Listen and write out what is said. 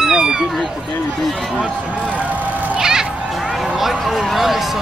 Now we're getting ready for Bailey Beach again. Yeah. They're light all around the sun.